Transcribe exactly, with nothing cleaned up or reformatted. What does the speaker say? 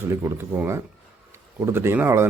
சொல்லி கொடுத்துக்கோங்க. கொடுத்துட்டிங்கன்னா அவ்வளோதான்.